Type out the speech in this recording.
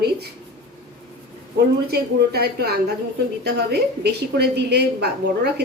গোলমরিচের গুঁড়োটা একটু আন্দাজ মতন দিতে হবে, বেশি করে দিলে বড়রা।